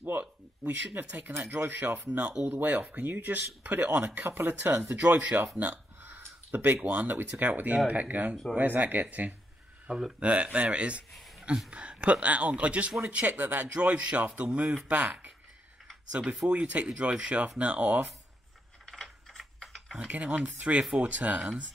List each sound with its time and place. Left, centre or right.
0.0 s a sound: right
1.4 s speech: right
2.4 s speech: right
4.9 s speech: right
5.9 s speech: right
9.9 s speech: centre
11.1 s a sound: centre
11.7 s speech: right
18.9 s mechanisms: centre
20.1 s speech: right